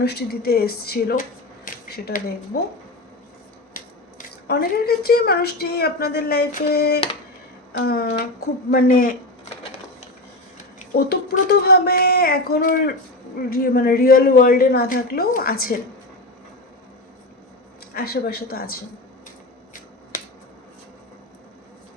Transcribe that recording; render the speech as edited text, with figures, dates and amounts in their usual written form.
মানুষটি দিতে এসছিল সেটা দেখব। অনেকের ক্ষেত্রেই মানুষটি আপনাদের লাইফে খুব মানে ওতপ্রোতভাবে এখনও মানে রিয়েল ওয়ার্ল্ডে না থাকলেও আছেন, আশেপাশে তো আছেন।